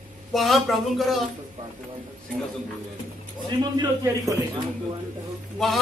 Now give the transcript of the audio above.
ମହାପ୍ରଭୁଙ୍କର ଶ୍ରୀମନ୍ଦିର ତିଆରି କଲେ।